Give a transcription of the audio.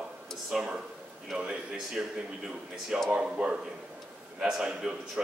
The summer, you know, they see everything we do and they see how hard we work, and that's how you build the trust.